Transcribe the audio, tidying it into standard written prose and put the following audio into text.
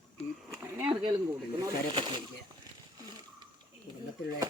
അതിനെ ആർക്കെങ്കിലും കൊടുക്കണം. പഞ്ചസാര പറ്റി അടിക്കുക കുടുംബത്തിലുള്ള.